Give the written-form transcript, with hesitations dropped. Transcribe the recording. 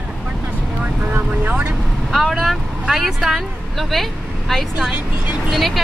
Ahora, ahí están, ¿los ve? Ahí están. Tiene que